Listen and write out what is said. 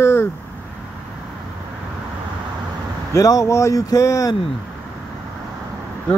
Get out while you can.